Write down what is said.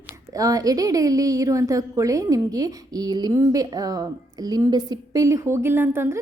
ಎಡೆ ಎಡೆಯಲ್ಲಿ ಇರುವಂಥ ಕೊಳೆ ನಿಮಗೆ ಈ ಲಿಂಬೆ ಸಿಪ್ಪೆಯಲ್ಲಿ ಹೋಗಿಲ್ಲ ಅಂತಂದರೆ.